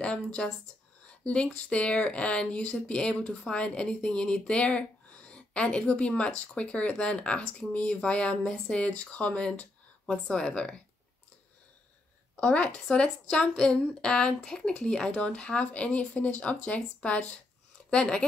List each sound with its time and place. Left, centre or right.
0.0 s speech: left
12.4 s speech: left